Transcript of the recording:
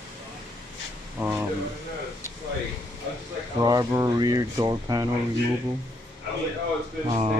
Driver rear door panel removal.